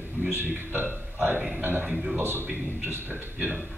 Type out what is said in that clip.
Music that I've been, and I think you've also been interested, you know.